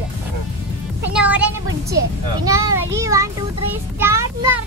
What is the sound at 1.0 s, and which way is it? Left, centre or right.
Speech, centre.